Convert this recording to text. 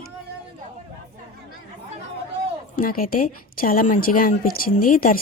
నాకైతే చాలా మంచిగా అనిపించింది.